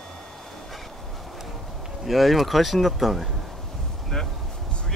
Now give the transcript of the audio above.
いや、今会心だったのね。ね。